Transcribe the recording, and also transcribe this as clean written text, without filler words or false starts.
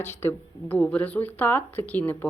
Бачите, був результат такий непоганий.